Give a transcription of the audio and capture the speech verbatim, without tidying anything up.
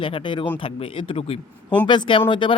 লেখাটা এরকম থাকবে, এতটুকুই। হোম পেজ কেমন হতে পারে?